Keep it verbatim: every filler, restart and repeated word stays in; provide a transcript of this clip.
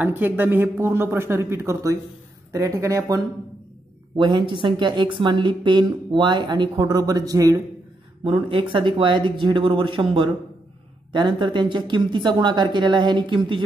आणखी एकदा मी हे पूर्ण प्रश्न रिपीट करतोय. तर या ठिकाणी आपण वह्यांची संख्या एक्स मानली, पेन वाय आणि खोडरबर झेड, म्हणून एक्स अधिक वाय अधिक झेड बरोबर शंभर. त्यानंतर त्यांच्या किमतीचा गुणाकार केलेला आहे आणि किमतीची.